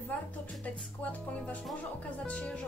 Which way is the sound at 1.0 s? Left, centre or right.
Centre.